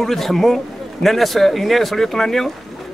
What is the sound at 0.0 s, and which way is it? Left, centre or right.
A man's voice, centre.